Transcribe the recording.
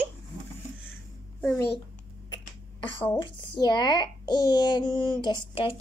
We make a hole here and just start.